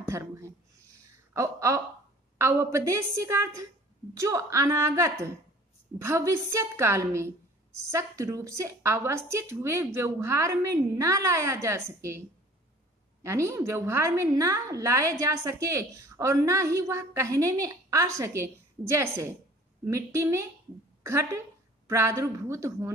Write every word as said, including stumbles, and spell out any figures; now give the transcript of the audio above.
धर्म है। और अवपदेश्य का अर्थ जो अनागत भविष्यत काल में सख्त रूप से अवस्थित हुए व्यवहार में ना लाया जा सके, यानी व्यवहार में ना लाए जा सके और ना ही वह कहने में आ सके। जैसे मिट्टी में घट प्रादुर्भूत होने।